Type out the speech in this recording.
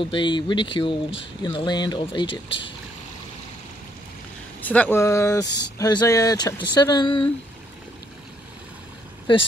Be ridiculed in the land of Egypt. So that was Hosea chapter 7, verses